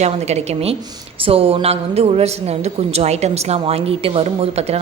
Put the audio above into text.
வந்து கிடைக்குமே. ஸோ நாங்கள் வந்து உழவர் சந்தை வந்து கொஞ்சம் ஐட்டம்ஸ்லாம் வாங்கிட்டு வரும்போது பார்த்தீங்கன்னா.